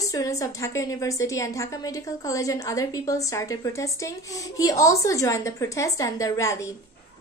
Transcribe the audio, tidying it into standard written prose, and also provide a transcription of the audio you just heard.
Students of Dhaka University and Dhaka Medical College and other people started protesting. He also joined the protest and the rally.